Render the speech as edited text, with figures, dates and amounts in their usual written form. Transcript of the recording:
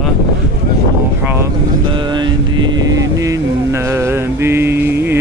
Muhammedin Nebi.